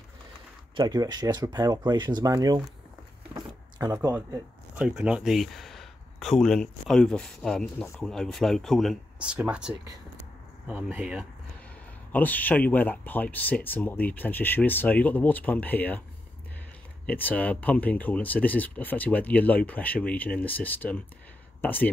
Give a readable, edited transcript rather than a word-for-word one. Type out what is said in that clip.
Jaguar XJS Repair Operations Manual, and I've got to open up the coolant over, not coolant overflow, coolant schematic here. I'll just show you where that pipe sits and what the potential issue is. So you've got the water pump here. It's pumping coolant, so this is effectively where your low pressure region in the system. That's the